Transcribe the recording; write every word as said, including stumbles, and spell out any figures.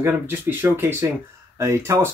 I'm gonna just be showcasing a telescope.